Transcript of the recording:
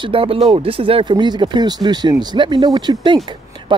Down below. This is Eric from Easy Computer Solutions. Let me know what you think about